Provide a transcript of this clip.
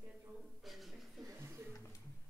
Schedule for next semester.